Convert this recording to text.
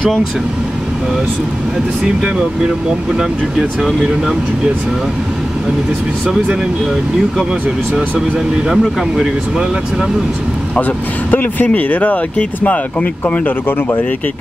Strong छ। So at the same time अब मेरो ममको नाम जुडिया छ, मेरो नाम जुडिया छ, अनि त्यसपछि सबैजना न्यु कमर्सहरू छ, सबैजनाले राम्रो काम गरेको छ। मलाई लाग्छ राम्रो हुन्छ। हजुर, तपाईँले फिल्म हेरेर केही त्यसमा कमेन्टहरू गर्नुभयो अरे, केही?